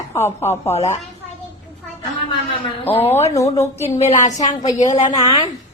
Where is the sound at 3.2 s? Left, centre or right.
Centre.